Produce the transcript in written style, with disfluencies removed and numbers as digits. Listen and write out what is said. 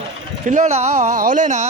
పిల్లోడా? అవులేనా?